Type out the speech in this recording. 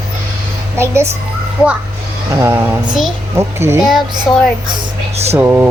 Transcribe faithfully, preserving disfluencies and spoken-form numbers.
Like this. What? Ah, See? Okay. They have swords. So,